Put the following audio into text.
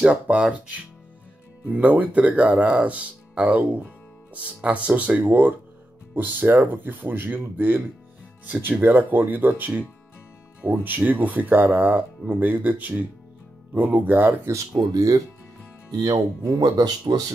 À parte. Não entregarás a seu senhor o servo que fugindo dele se tiver acolhido a ti. Contigo ficará no meio de ti, no lugar que escolher em alguma das tuas